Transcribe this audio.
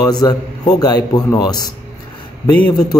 Rogai por nós. Bem-aventurado.